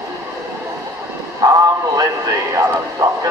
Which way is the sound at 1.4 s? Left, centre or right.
Right.